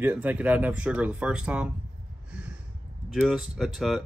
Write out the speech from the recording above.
Didn't think it had enough sugar the first time. Just a touch.